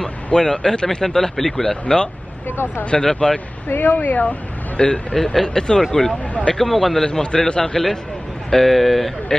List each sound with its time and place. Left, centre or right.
0.0 s a man's voice: centre
3.6 s speech: left
4.0 s speech: left
4.7 s speech: left
5.1 s a man's voice: centre
7.1 s a man's voice: centre
8.5 s speech: centre